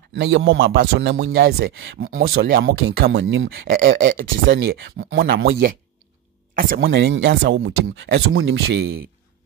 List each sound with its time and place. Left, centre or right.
0.1 s speech: right